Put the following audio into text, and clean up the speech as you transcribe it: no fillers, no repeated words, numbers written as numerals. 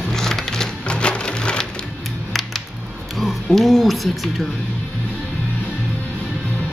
Ooh, sexy time.